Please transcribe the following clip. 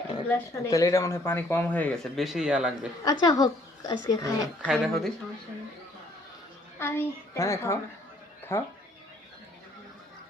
Glass. তাহলে এটা মনে হয় পানি কম হয়ে গেছে, বেশি ইয়া লাগবে। আচ্ছা হোক, আজকে খাই। খাই দেখো দি। সমস্যা নেই। আমি হ্যাঁ, খাও খাও।